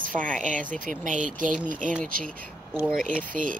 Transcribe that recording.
As far as if it gave me energy or if it